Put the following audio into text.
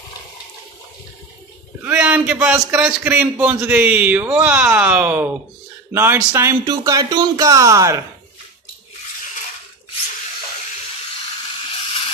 Rehan के पास crush crane पहुंच गई। Wow, now it's time to cartoon car.